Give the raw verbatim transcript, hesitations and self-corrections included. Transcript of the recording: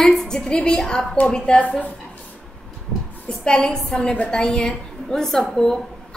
जितनी भी आपको अभी तक स्पेलिंग्स हमने बताई हैं उन सबको।